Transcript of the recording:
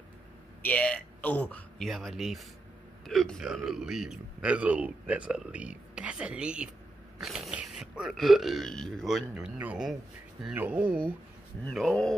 Yeah. Oh, you have a leaf. That's not a leaf. That's a leaf. That's a leaf. No, no, no, no.